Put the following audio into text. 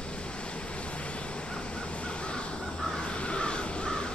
(no speech)